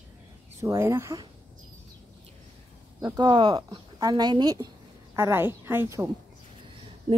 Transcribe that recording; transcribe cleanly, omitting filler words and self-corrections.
สวยนะคะ แล้วก็อันในนี้ อะไรให้ชม